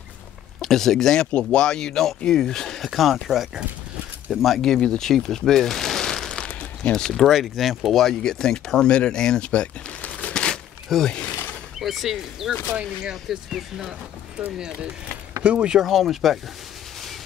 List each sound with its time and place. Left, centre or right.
0.6 s speech: centre
4.6 s a sound: centre
7.0 s speech: centre
10.9 s speech: centre; by 15.7 s right
15.7 s speech: centre